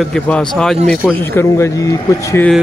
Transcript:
के पास। आज मैं कोशिश करूँगा जी कुछ।